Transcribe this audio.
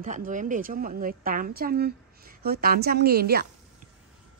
Thận rồi em để cho mọi người 800, thôi 800.000 đi ạ.